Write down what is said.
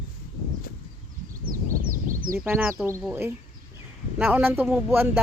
Hindi pa natubo eh. Naunang tumubo ang.